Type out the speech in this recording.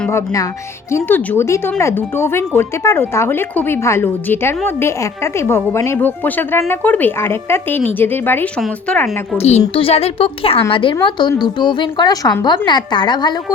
সম্ভব না। কিন্তু যদি তোমরা দুটো ওভেন করতে পারো তাহলে খুবই ভালো, যেটার মধ্যে একটাতে ভগবানের ভোগ প্রসাদ রান্না করবে আর একটাতে নিজেদের বাড়ির সমস্ত রান্না করবে। কিন্তু যাদের পক্ষে আমাদের মতন দুটো ওভেন করা সম্ভব না, তারা ভালো।